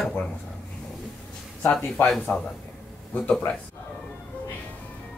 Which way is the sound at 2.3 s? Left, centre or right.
Centre.